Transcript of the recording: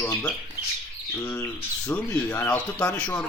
anda. Sığmıyor yani 6 tane şu anda.